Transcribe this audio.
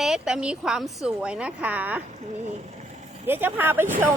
ๆแต่มีความสวยนะคะนี่ เดี๋ยวจะพาไปชม